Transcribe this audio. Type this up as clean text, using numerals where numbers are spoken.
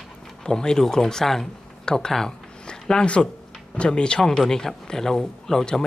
ผมให้ดูโครงสร้างคร่าวๆล่างสุดจะมีช่องตัวนี้ครับแต่เราจะไม่